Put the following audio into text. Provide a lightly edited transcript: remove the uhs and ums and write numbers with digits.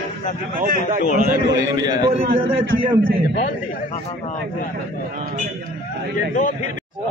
ढोल वाले ढोल ही नहीं बजाया। बॉलिंग ज्यादा अच्छी है उनसे।